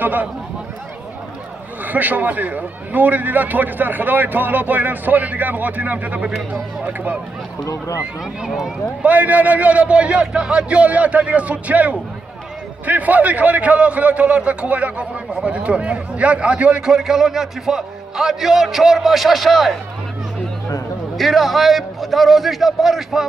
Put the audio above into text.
Хуш омадӣ, нури дида тоҷи сар. Худои таоло бо инам соли дига ҳам ғотинам ҷада бибинам. Акбар. Байна намёда бо якта адёл, якта дига сутияю тифали кори калон. Худои таоло арза қувва як обрӯи Муҳаммади ту як адёли кори калон, як тифал адёл 4 ба 6 ай ира ай дарозиш да барш.